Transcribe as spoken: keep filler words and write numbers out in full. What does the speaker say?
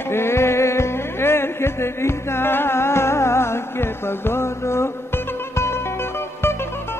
Ε, έρχεται νύχτα και παγώνω.